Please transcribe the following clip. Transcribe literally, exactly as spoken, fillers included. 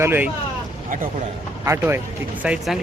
चालू आहे. आठवा. आठवा आहे. ठीक, साईज चांगली.